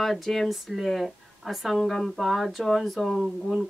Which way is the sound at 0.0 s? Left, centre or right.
Centre.